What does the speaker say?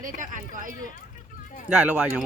ได้จักอันก็อายุ ยายระวังหยัง